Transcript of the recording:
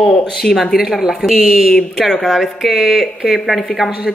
Si mantienes la relación. Y claro, cada vez que planificamos ese